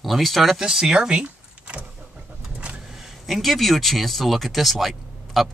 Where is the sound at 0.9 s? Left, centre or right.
Right.